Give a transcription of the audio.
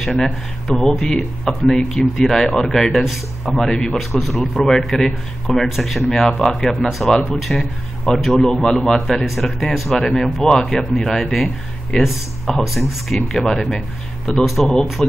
है, तो वो भी अपनी कीमती राय और गाइडेंस हमारे व्यूवर्स को ज़रूर प्रोवाइड करें। कमेंट सेक्शन में आप आके अपना सवाल पूछें और जो लोग मालूमात पहले से रखते हैं इस बारे में, वो आके अपनी राय दें इस हाउसिंग स्कीम के बारे में। तो दोस्तों, होपफुली।